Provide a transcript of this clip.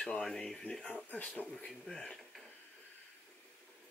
Try and even it up. That's not looking bad.